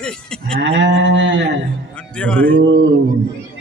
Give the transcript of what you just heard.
হ্যাঁ।